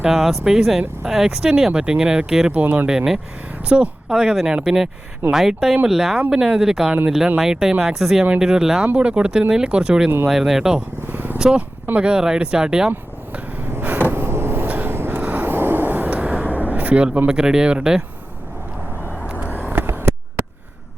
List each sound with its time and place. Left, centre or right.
0.1 s speech: centre
2.5 s speech: right
2.8 s speech: centre
4.1 s speech: centre
9.0 s speech: right
11.0 s vehicle: right
11.3 s speech: centre
14.1 s vehicle: right
17.2 s speech: centre
19.0 s vehicle: left
19.6 s vehicle: right
19.9 s a sound: right